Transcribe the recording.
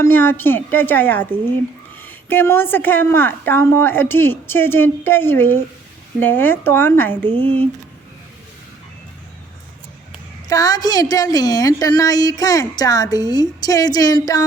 များဖြင့်တက်ကြရသည်။ကင်မွန်းစခန်းမှတောင်ပေါ်အထိခြေကျင်တက်၍လည်းသွားနိုင်သည်။ကားဖြင့်တက်လျှင်တနာရီခန့်ကြာသည်။ခြေကျင်တောင်